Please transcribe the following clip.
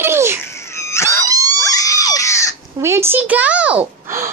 Where'd she go?